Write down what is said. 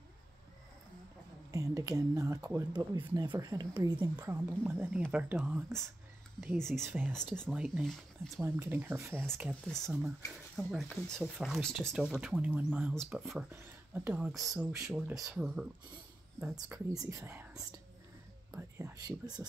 And again, knock wood, but we've never had a breathing problem with any of our dogs. Daisy's fast as lightning. That's why I'm getting her FastCat this summer. Her record so far is just over 21 miles, but for a dog so short as her, that's crazy fast. But yeah, she was a